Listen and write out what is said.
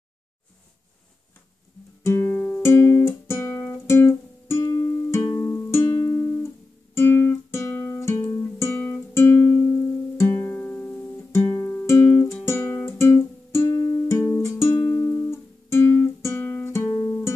(no speech)